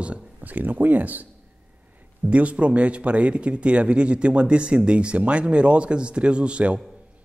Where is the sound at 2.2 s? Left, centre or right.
Right.